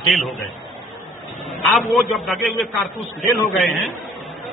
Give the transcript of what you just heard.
Fail हो गए। अब वो जब दगे हुए कारतूस फेल हो गए हैं।